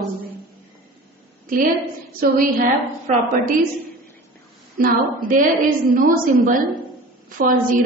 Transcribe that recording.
Way. Clear? So we have properties. Now there is no symbol for 0.